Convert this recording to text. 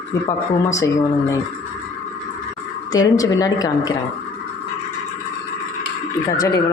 இது பக்குவமாக செய்யணும். நெய் தெளிஞ்ச பின்னாடி காமிக்கிறேன். கஜடி.